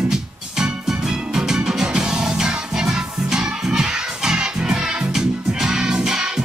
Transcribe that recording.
(no speech)